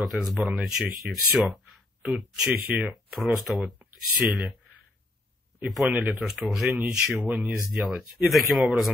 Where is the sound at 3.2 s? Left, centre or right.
Centre.